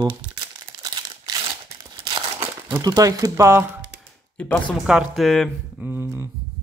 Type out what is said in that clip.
No tutaj chyba są karty.